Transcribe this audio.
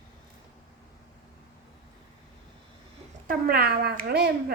ตำราบางเล่ม